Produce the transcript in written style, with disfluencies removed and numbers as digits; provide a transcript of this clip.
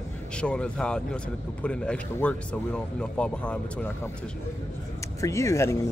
Showing us how, you know, to put in the extra work so we don't, fall behind between our competition. For you heading into